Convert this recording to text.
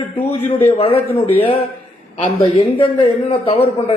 2Gனுடைய வழக்கினுடைய அந்த எங்கெங்க என்னென்ன தவறு பண்ற.